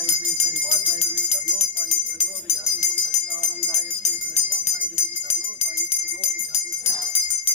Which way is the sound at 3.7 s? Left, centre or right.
Left.